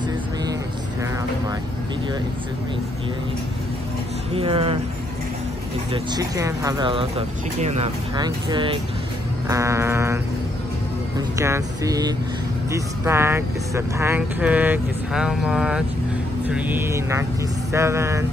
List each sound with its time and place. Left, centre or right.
4.3 s speech: centre
6.1 s speech: centre